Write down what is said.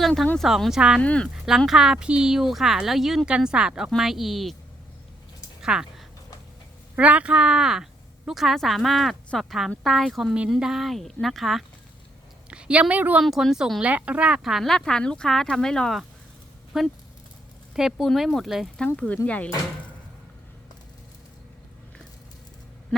รื่องทั้งสองชั้น หลังคา PU ค่ะ แล้วยื่นกันศาสตร์ออกมาอีก ค่ะ ราคาลูกค้าสามารถสอบถามใต้คอมเมนต์ได้นะคะ ยังไม่รวมขนส่งและรากฐานรากฐานลูกค้าทำไว้รอ เพื่อน เทปูนไว้หมดเลย ทั้งผืนใหญ่เลย